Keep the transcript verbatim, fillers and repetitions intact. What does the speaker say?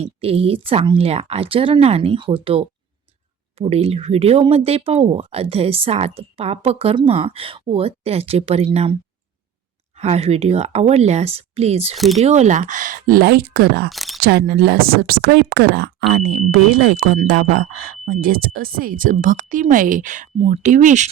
तेही चांगल्या आचरणाने होतो. पुढील व्हिडिओमध्ये पाहू अध्याय सात, पापकर्म व त्याचे परिणाम. हा व्हिडिओ आवडल्यास प्लीज व्हिडिओला लाईक करा, चॅनलला सबस्क्राईब करा आणि बेल आयकॉन दाबा. म्हणजेच असेच भक्तिमय मोटिवेशन.